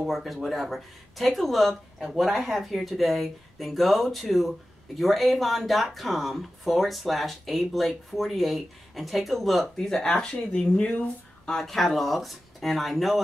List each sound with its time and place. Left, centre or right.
0.0 s speech: centre
9.8 s speech: centre
10.8 s speech: left
11.4 s speech: centre